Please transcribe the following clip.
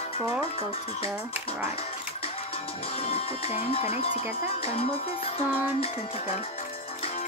4 go to the right. So we put them connect together. Then move this one, turn to the